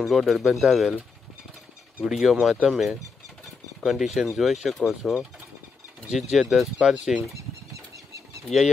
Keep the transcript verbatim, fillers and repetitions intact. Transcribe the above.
Loader બંધાવેલ. વિડીયોમાં તમે condition જોઈ શકો છો. જીજે દસ પાર્સિંગ.